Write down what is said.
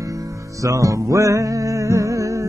Somewhere.